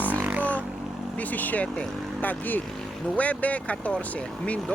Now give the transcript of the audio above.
5-17, Taguig 9-14, Mindoro.